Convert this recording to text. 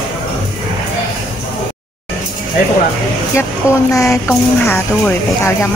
一般呢，工廈都會比較陰。